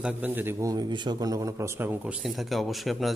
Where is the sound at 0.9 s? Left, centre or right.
Right.